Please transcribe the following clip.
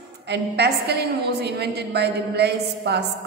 And Pascaline was invented by the Blaise Pascal.